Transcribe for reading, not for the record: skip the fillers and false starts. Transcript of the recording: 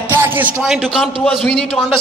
Attack is trying to come to us, we need to understand.